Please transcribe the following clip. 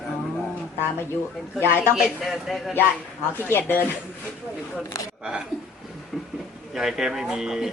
อ๋อตามอายุ ยายต้องไป ยายอ๋อขี้เกียจเดิน ยายแกไม่มี